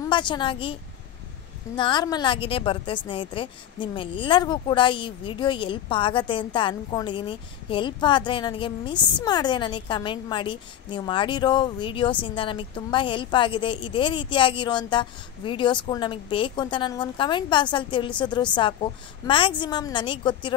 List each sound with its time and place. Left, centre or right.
0.0 s a woman's voice: centre
1.8 s a woman's voice: centre